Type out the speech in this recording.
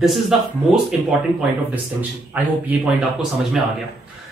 This is the most important point of distinction. I hope ये point आपको समझ में आ गया।